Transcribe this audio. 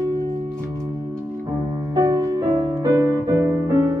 (no speech)